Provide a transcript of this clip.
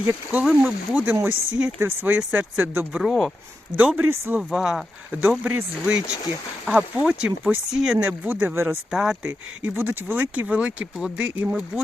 Як коли ми будемо сіяти в своє серце добро, добрі слова, добрі звички, а потім посіяне буде виростати, і будуть великі-великі плоди, і ми будемо.